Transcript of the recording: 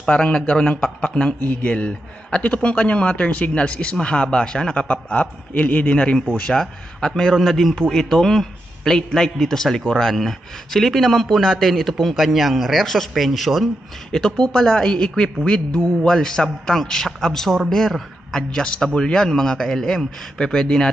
Parang nagkaroon ng pakpak ng eagle. At ito pong kanyang mga turn signals is mahaba siya, naka-pop up, LED na rin po siya. At mayroon na din po itong plate light dito sa likuran. Silipin naman po natin ito pong kanyang rear suspension. Ito po pala ay equipped with dual sub-tank shock absorber. Adjustable yan mga ka-LM. Pwede natin